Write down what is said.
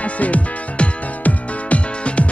Massive.